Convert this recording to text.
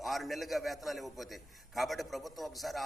6 నెలలుగా వేతనాలు ఇవ్వకపోతే. కాబట్టి ప్రభుత్వం ఒకసారి.